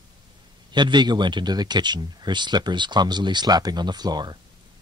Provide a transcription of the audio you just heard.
Jadvyga went into the kitchen, her slippers clumsily slapping on the floor.